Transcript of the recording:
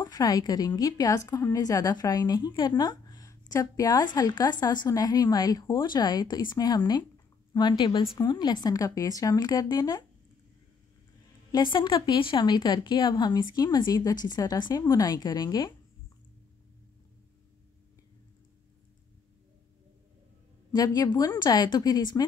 Fry करेंगी। प्याज को हमने ज़्यादा फ्राई नहीं करना। जब प्याज हल्का सा सुनहरी माइल हो जाए तो इसमें हमने 1 टेबलस्पून लहसुन का पेस्ट शामिल कर देना है। लहसुन का पेस्ट शामिल करके अब हम इसकी मज़ीद अच्छी तरह से भुनाई करेंगे। जब ये भुन जाए तो फिर इसमें